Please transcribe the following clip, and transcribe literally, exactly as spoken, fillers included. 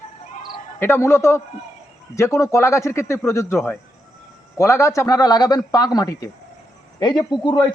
এটা মূলত যে কোনো কলা গাছের ক্ষেত্রে প্রযোজ্য হয়। কলা গাছ আপনারা লাগাবেন পাঁক মাটিতে। এই যে পুকুর রয়েছে।